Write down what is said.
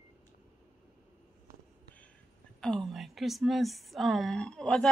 Oh, my Christmas, what